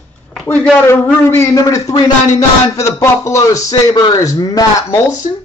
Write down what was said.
We've got a Ruby number to 399 for the Buffalo Sabres, Matt Moulson.